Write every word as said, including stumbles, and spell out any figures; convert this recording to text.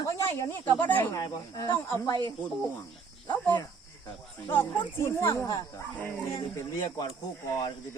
บ่ใหญ่อย่างนี้ก็บ่ได้ ต้องเอาไป พูดม่วง แล้วบ่ ครับสี ดอกคูณสีม่วงค่ะ นี่เป็นวิทยากรคู่กรจะ